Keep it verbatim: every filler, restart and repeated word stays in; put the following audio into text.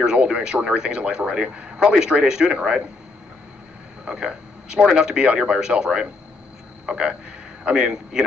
Years old, doing extraordinary things in life already. Probably a straight A student, right? Okay. Smart enough to be out here by herself, right? Okay. I mean, you know.